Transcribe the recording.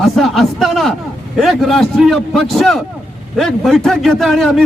असं असताना एक राष्ट्रीय पक्ष एक बैठक घेत आणि आम्ही.